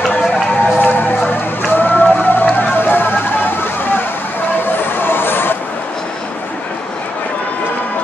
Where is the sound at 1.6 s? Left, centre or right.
Left.